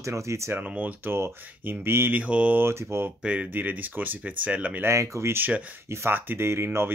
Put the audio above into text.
Notizie erano molto in bilico, tipo per dire discorsi Pezzella Milenkovic, i fatti dei rinnovi.